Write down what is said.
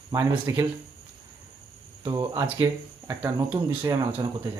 My name is Nikhil. তো আজকে একটা নতুন বিষয়ে আমি আলোচনা করতে চাই।